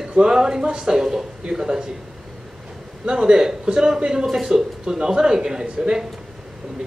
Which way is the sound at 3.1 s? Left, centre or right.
Centre.